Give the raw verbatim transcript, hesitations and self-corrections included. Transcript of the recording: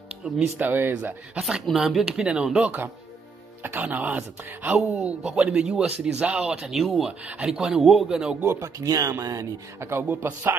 mimi sitaweza. Sasa unaambiwa kipindi anaondoka akawa nawaza, au kwa kuwa nimejua siri zao wataniua. Alikuwa na uoga, naogopa kinyama, yani akaogopa sana.